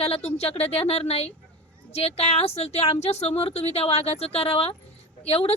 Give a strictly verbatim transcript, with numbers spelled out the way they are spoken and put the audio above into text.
त्याला तुमच्याकडे देणार नाही. जे काय असेल ते आमच्या समोर तुम्ही त्या वाघाचं करावा एवढं.